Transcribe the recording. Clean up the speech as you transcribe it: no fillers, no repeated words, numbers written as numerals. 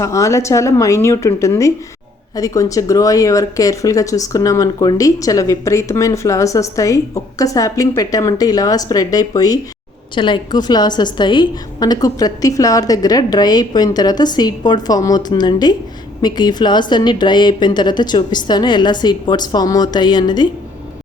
చాలా చాలా మైన్యూట్ ఉంటుంది. అది కొంచెం గ్రో అయ్యే వరకు కేర్ఫుల్గా చూసుకున్నాం అనుకోండి, చాలా విపరీతమైన ఫ్లవర్స్ వస్తాయి. ఒక్క సాప్లింగ్ పెట్టామంటే ఇలా స్ప్రెడ్ అయిపోయి చాలా ఎక్కువ ఫ్లవర్స్ వస్తాయి. మనకు ప్రతి ఫ్లవర్ దగ్గర డ్రై అయిపోయిన తర్వాత సీడ్ పాడ్ ఫామ్ అవుతుందండి. మీకు ఈ ఫ్లవర్స్ అన్నీ డ్రై అయిపోయిన తర్వాత చూపిస్తాను ఎలా seed pads form అవుతాయి అన్నది.